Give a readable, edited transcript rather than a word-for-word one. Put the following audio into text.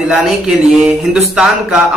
दिलाने के लिए हिंदुस्तान का।